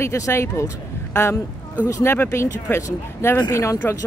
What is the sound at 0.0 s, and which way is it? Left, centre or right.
Speech, left.